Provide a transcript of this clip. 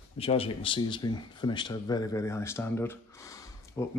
Which, as you can see, has been finished to a very, very high standard. Open.